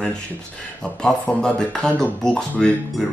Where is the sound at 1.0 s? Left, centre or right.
Centre.